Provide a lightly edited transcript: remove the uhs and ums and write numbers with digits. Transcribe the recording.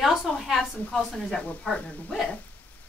We also have some call centers that we're partnered with.